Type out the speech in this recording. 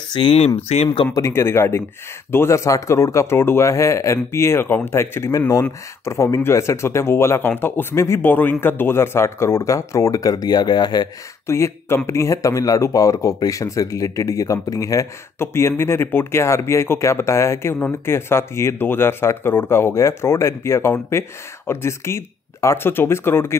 Same company के regarding 2060 crore का fraud हुआ है। एनपीए अकाउंट था एक्चुअली में, नॉन परफॉर्मिंग जो एसेट्स होते हैं वो वाला अकाउंट था, उसमें भी बोरोइंग का 2060 करोड़ का फ्रॉड कर दिया गया है। तो ये कंपनी है तमिलनाडु पावर कॉर्पोरेशन से रिलेटेड ये कंपनी है। तो पीएनबी ने रिपोर्ट किया, आरबीआई को क्या बताया है कि उन्होंने के साथ ये 2060 करोड़ का हो गया है fraud NPA account पे, और जिसकी 824 करोड़ की।